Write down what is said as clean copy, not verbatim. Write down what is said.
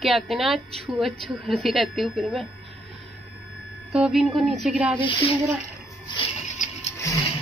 के आते ना अच्छू अच्छू करती रहती हूँ फिर मैं। तो अभी इनको नीचे गिरा देती हूँ ज़रा।